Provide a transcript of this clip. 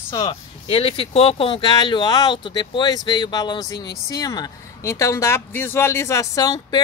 Só, ele ficou com o galho alto, depois veio o balãozinho em cima, então dá visualização